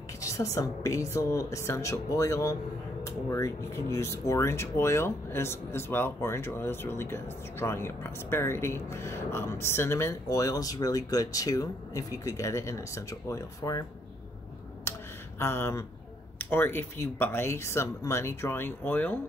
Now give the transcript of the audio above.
Get yourself some basil essential oil, or you can use orange oil as well. Orange oil is really good. It's drawing your prosperity. Cinnamon oil is really good too, if you could get it in essential oil form. Or if you buy some money drawing oil,